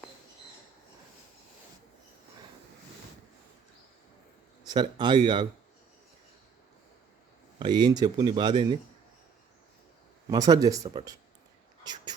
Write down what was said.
సరే ఆగు ఆగు. ఏం చెప్పు, నీ బాధ ఏంది? మసాజ్ చేస్తా పట్టు.